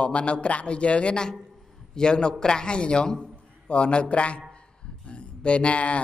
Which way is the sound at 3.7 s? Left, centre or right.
Left.